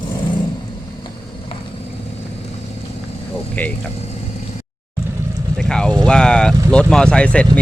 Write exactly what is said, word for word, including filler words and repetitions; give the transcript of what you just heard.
โอเคครับ ได้ข่าวว่ารถมอไซค์เสร็จมี